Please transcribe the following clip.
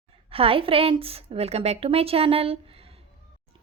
Hi friends, welcome back to my channel.